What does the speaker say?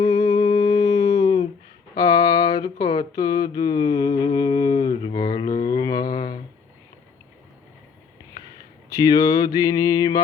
আর কত দূর বলো মা। চিরদিনই।